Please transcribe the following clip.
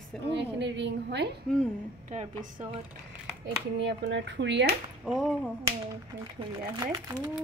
এইখিনি ৰিং হয়। তাৰপিছত এইখিনি আপোনাৰ থুৰীয়া। থুৰীয়া হয়।